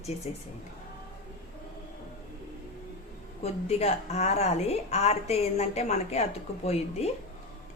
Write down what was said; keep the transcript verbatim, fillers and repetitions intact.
చేసేసేయండి. కొద్దిగా ఆరాలి. ఆరితే ఏంటంటే మనకి అతుక్కుపోయిద్ది.